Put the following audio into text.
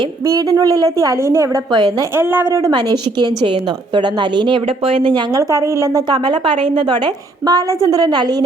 വീടിനുള്ളിലെത്തി അലീന എവിടെ പോയെന്ന് എല്ലാവരോടും അന്വേഷിക്കുകയും ചെയ്യുന്നു. തുടർന്ന് അലീന എവിടെ പോയെന്ന് ഞങ്ങൾക്കറിയില്ലെന്ന് കമല പറയുന്നതോടെ ബാലചന്ദ്രൻ അലീന.